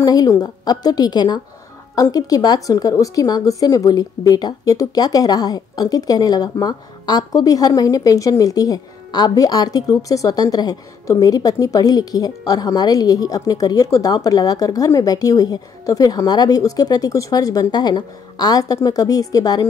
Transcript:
नहीं लूंगा, अब तो ठीक है ना। अंकित की बात सुनकर उसकी माँ गुस्से में बोली, बेटा ये तू क्या कह रहा है? अंकित कहने लगा, माँ आपको भी हर महीने पेंशन मिलती है, आप भी आर्थिक रूप से स्वतंत्र हैं, तो मेरी पत्नी पढ़ी लिखी है और हमारे लिए ही अपने करियर को दांव पर लगाकर घर में बैठी हुई है, तो फिर हमारा भी उसके प्रति कुछ फर्ज बनता है ना। आज तक मैं कभी इसके बारे में